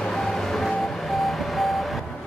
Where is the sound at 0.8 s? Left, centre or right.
Centre.